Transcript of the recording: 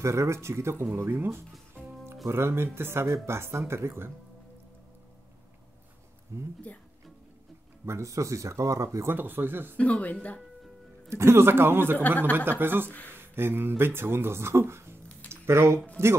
Ferrero es chiquito como lo vimos, pues realmente sabe bastante rico, ¿eh? Ya. Bueno, esto sí se acaba rápido. ¿Y cuánto costó, dices? 90. Nos acabamos de comer 90 pesos en 20 segundos, ¿no? Pero digo,